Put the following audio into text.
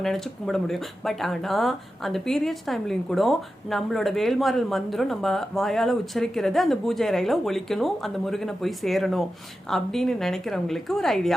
நினச்சி கும்பிட முடியும். பட் ஆனால் அந்த பீரியட்ஸ் டைம்லையும் கூட நம்மளோட வேல்மாறல் மந்திரம் நம்ம வாயால் உச்சரிக்கிறது அந்த பூஜை அறையில் ஒழிக்கணும், அந்த முருகனை போய் சேரணும் அப்படின்னு நினைக்கிறவங்களுக்கு ஒரு ஐடியா.